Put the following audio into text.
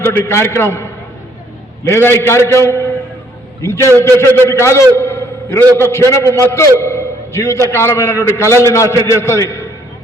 కార్యక్రమం లేదా ఈ కార్యక్రమం ఇంకే ఉద్దేశంతో కాదు. ఈరోజు ఒక క్షణపు మత్తు జీవితకాలమైనటువంటి కళల్ని నాశనం చేస్తుంది.